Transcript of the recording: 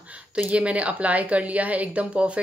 तो ये मैंने अप्लाई कर लिया है एकदम परफेक्ट।